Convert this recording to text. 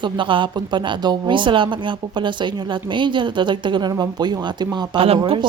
Na kahapon pa na adobo. May salamat nga po pala sa inyo lahat, may angel. At dadagdagan na naman po yung ating mga followers. Alam ko po.